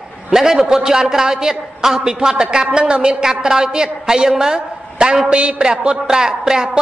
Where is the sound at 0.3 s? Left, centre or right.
Centre.